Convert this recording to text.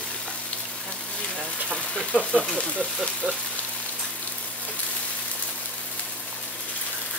아, 참말로.